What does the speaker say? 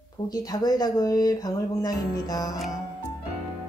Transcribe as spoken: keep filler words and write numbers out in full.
복이 다글다글 방울복랑입니다.